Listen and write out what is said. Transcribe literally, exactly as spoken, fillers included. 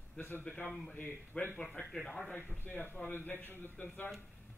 This has become a well-perfected art, I should say, as far as elections is concerned.